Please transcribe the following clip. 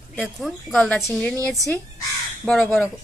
দেখুন, গলদা চিংড়ি নিয়েছি বড় বড়।